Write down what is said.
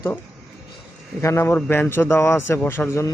এখানে আবার বেঞ্চও দেওয়া আছে বসার জন্য।